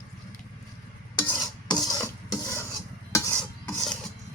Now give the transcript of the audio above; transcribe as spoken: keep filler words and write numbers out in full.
(no speech)